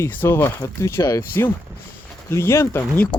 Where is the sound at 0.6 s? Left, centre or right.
Left.